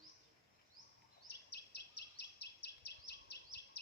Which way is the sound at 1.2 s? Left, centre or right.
Left.